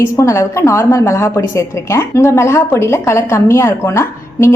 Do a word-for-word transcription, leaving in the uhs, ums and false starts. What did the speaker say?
Teaspoon அளவுக்கு normal மிளகா பொடி சேர்த்துருக்கேன். உங்கள் மிளகா பொடியில் கலர் கம்மியாக இருக்கும்னா நீங்கள்.